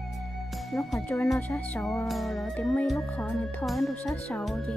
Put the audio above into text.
Lub qhov tsua no sab saud lawv tias muaj ib lub qhov nws tho nyob rau sab saud ces.